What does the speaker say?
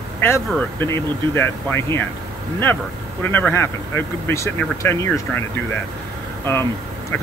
Ever been able to do that by hand. Never. Would have never happened. I could be sitting there for 10 years trying to do that. I